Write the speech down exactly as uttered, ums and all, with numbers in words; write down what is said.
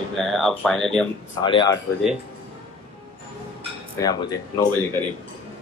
अब फाइनली हम साढ़े आठ बजे यहाँ पहुँचे, नौ बजे करीब।